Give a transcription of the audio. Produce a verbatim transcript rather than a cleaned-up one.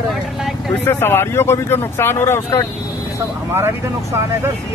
तो इससे सवारियों को भी जो नुकसान हो रहा है उसका सब हमारा भी तो नुकसान है सर।